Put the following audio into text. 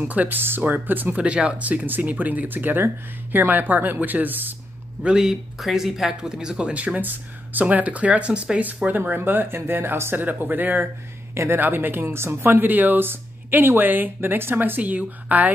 Clips or put some footage out so you can see me putting it together here in my apartment, which is really crazy packed with musical instruments. So I'm gonna have to clear out some space for the marimba, and then I'll set it up over there, and then I'll be making some fun videos. Anyway, the next time I see you, I